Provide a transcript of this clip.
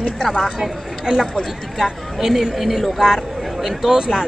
En el trabajo, en la política, en el hogar, en todos lados.